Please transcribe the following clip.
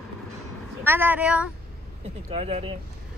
कहाँ जा रहे हो? कहाँ जा रहे हैं?